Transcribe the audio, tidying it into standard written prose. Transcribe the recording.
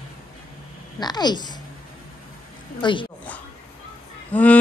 Nice. Uy.